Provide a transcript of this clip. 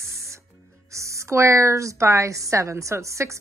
squares by 7. So it's 6